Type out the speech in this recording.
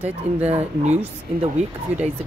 It in the news in the week a few days.